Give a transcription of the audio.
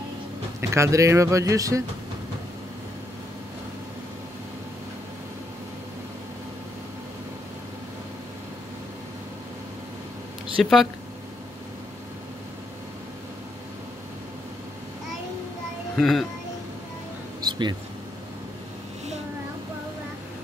E ka drejnë babagjyshi? Si pak? Smith.